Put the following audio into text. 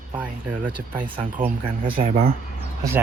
ไป เดี๋ยวเราจะไปสังคมกัน เข้าใจบ่ เข้าใจ